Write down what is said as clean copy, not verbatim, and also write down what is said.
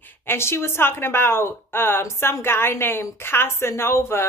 And she was talking about some guy named Casanova.